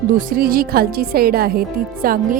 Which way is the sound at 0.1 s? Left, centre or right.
Right.